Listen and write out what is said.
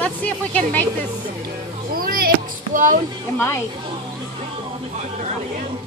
Let's see if we can make this. Will it explode? It might.